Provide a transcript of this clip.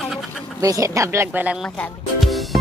Visit na vlog, walang masabi.